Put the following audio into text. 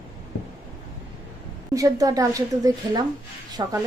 ডিম সেদ্ধ আর ডাল সেদ্ধ দিয়ে খেলাম সকালে।